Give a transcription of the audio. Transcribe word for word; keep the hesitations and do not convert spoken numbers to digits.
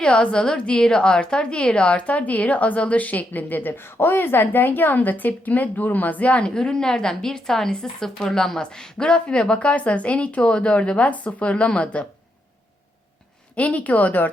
Azalır, diğeri artar, diğeri artar, diğeri azalır şeklindedir. O yüzden denge anında tepkime durmaz. Yani ürünlerden bir tanesi sıfırlanmaz. Grafiğe bakarsanız N iki O dördü ben sıfırlamadım. N iki O dört.